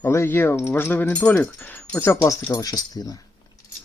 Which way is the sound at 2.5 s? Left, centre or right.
Left.